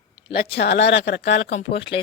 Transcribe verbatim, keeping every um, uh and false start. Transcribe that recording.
ఇలా చాలా రకరకాల కంపోస్టులు.